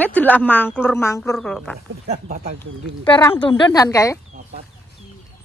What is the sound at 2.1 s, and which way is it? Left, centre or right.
Speech, right.